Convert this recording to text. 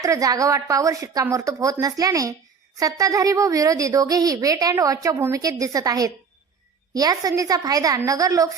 मात्र जागा वाटपावर शिक्कामोर्तब होत नसल्याने सत्ताधारी व विरोधी दोघेही वेट अँड वॉचच्या भूमिकेत दिसत आहेत. याच संधीचा फायदा नगर लोक.